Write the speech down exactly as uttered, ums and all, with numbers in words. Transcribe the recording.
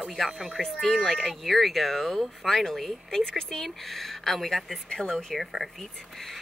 We got from Christine like a year ago, finally. Thanks, Christine. Um, we got this pillow here for our feet.